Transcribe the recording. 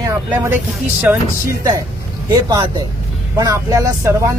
आपल्यामध्ये किती सहनशीलता आहे हे पाहत आहे. पण आपल्याला सर्वांना.